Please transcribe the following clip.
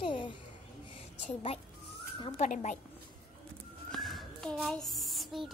சரி பாய், நான் போகிறேன், பாய். Okay guys, video.